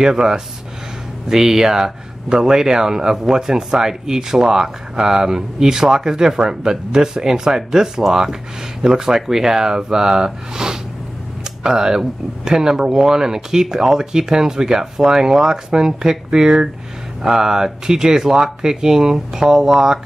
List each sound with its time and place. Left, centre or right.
0.0 s speech: centre